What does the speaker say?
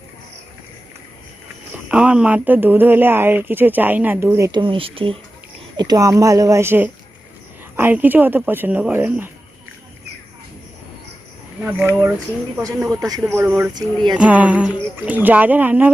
আমার মা তো দুধ হলে আর কিছু চাই না, দুধ একটু মিষ্টি, একটু আম ভালোবাসে, আর কিছু অত পছন্দ করে না। না, বড় বড় চিংড়ি পছন্দ করতো, শুধু বড় বড় চিংড়ি আছে। হ্যাঁ, যা যা রান্না।